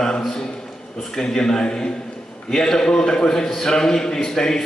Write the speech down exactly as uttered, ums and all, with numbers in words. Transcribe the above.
Франции, по Скандинавии. И это было такое, знаете, сравнительно историческое.